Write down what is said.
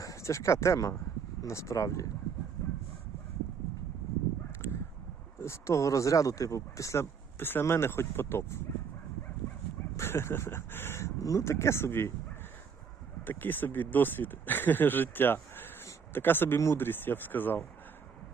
Тяжка тема насправді. З того розряду, типу, після мене хоч потоп. Ну, таке собі. Такий собі досвід життя. Така собі мудрість, я б сказав.